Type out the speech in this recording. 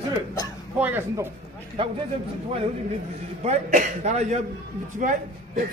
बिसोरो थगायगासिनो दं। दा गथिखे जों बिसोर थगायनायखौ जों बुजिजोब्बाय, दा रायजोआ मिथिबाय। बे।